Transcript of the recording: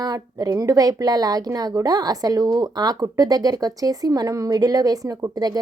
రెండు వైపులా లాగినా కూడా అసలు ఆ కుట్టు దగ్గరికి వచ్చేసి మనం మిడిల్లో వేసిన కుట్టు దగ్గర.